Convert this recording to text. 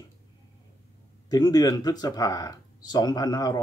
ถึงเดือนพฤษภา